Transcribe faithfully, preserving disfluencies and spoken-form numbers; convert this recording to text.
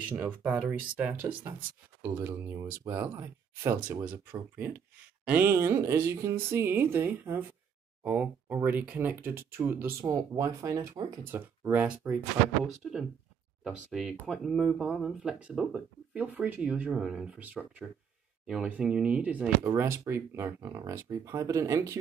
Of battery status, that's a little new as well. I felt it was appropriate. And as you can see, they have all already connected to the small Wi-Fi network. It's a Raspberry Pi hosted and thusly quite mobile and flexible, but feel free to use your own infrastructure. The only thing you need is a, a Raspberry, no, not a Raspberry Pi, but an M Q.